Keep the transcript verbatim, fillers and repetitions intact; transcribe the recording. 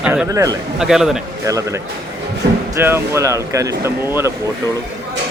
കേരളത്തിലെ അല്ലേ? ആ, കേരളത്തിനെ. കേരളത്തിലെ ഇഷ്ടം പോലെ ആൾക്കാർ, ഇഷ്ടം പോലെ ബോട്ടുകളും.